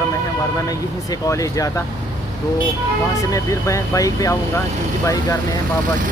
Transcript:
में है, वरना मैं यहीं से कॉलेज जाता। तो वहाँ से मैं फिर बाइक पे आऊँगा क्योंकि बाइक घर में है पापा की।